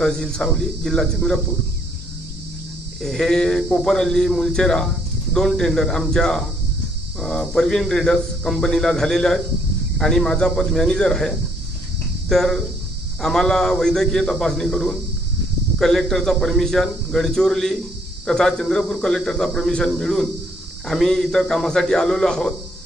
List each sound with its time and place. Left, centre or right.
0.0 s speech: centre
3.0 s speech: centre